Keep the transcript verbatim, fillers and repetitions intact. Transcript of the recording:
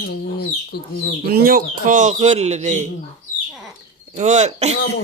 มันยกคอขึ้นเลยดิโอ้ย